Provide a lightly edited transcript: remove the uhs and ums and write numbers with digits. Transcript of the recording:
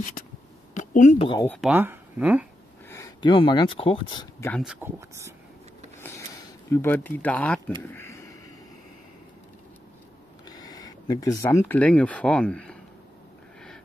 Nicht unbrauchbar. Ne? Gehen wir mal ganz kurz über die Daten. Eine Gesamtlänge von